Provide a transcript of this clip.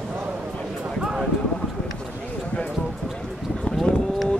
Oh.